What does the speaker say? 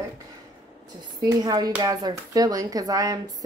To see how you guys are feeling, because I am